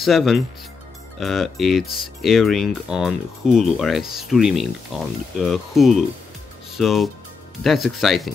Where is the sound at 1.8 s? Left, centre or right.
Left.